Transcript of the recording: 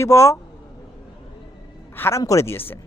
হারাম করে দিয়েছেন।